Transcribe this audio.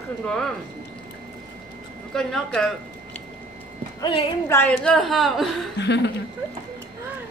Koj nyob ke, ib nplais xwb.